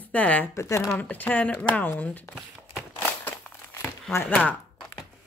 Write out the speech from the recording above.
There, but then I'm having to turn it round like that.